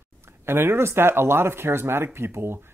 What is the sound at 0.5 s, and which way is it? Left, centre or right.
A man's voice, right.